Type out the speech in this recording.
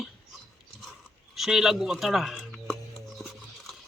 সেই লাগবো ভর্তাটা।